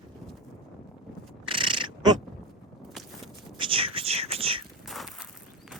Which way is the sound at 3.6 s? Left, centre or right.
Centre.